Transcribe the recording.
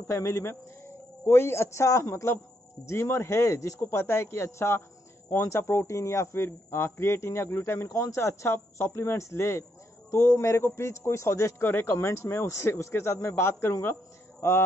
Family में कोई अच्छा मतलब जिमर है जिसको पता है कि अच्छा कौन सा प्रोटीन या फिर क्रिएटिन या ग्लूटामिन कौन सा अच्छा सप्लीमेंट्स ले, तो मेरे को प्लीज़ कोई सजेस्ट करे कमेंट्स में, उससे उसके साथ मैं बात करूँगा।